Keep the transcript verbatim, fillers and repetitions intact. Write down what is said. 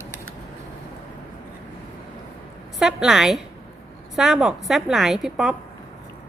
แซบหลาย ซ่าบอกแซบหลายพี่ป๊อป